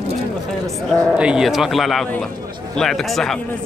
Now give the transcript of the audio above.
اي تبارك الله على عبد الله، الله يعطيك الصحة.